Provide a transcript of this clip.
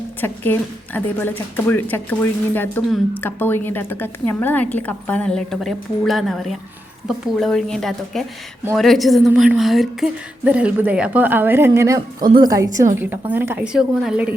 ചക്കയും അതേപോലെ ചക്ക പുഴുങ്ങിന്റെ അകത്തും കപ്പ പുഴുങ്ങിയതിന്റെ അകത്തൊക്കെ, നമ്മളെ നാട്ടിൽ കപ്പ എന്നല്ല കേട്ടോ പറയുക, പൂള എന്നാണ് പറയുക. അപ്പോൾ പൂള പുഴുങ്ങിയതിന്റെ അകത്തൊക്കെ മോരൊഴിച്ച് തിന്നുമ്പോൾ അവർക്ക് ഇതൊരു അത്ഭുതമായി. അപ്പോൾ അവരങ്ങനെ ഒന്ന് കഴിച്ച് നോക്കിട്ടോ. അപ്പോൾ അങ്ങനെ കഴിച്ച് നോക്കുമ്പോൾ നല്ല